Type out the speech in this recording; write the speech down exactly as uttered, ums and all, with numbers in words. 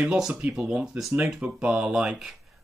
Lots of people want this notebook bar-like.